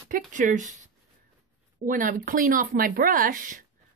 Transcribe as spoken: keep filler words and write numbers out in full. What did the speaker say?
pictures when I would clean off my brush.